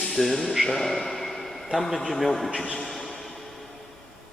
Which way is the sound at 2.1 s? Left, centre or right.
Centre.